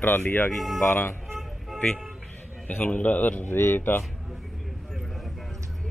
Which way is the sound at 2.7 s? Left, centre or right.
Left.